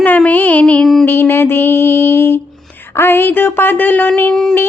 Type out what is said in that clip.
ధనమే నిండినది. 5 పదులు నిండి.